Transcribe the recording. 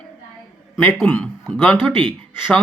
মেকুম গ্রন্থটি।